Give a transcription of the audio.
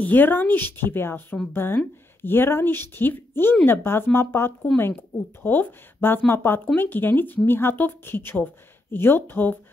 Եռանիշ թիվ է ասում B-ն, եռանիշ թիվ 9 բազմապատկում ենք 8-ով, բազմապատկում ենք իրենից մի հատով քիչով, 7-ով։